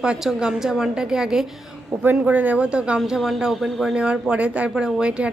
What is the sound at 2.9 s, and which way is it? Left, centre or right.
Speech, centre.